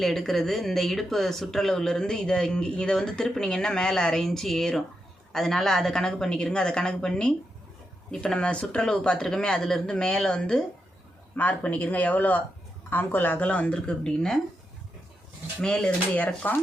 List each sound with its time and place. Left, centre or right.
0.0 s speech: centre
15.6 s speech: centre